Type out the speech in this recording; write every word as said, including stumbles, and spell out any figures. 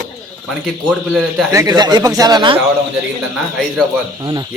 మనకి కోడి పిల్లలు అయితే హైదరాబాద్ ఈ పక్క చాలానా? రావడం జరిగిందన్న, హైదరాబాద్. అవునా?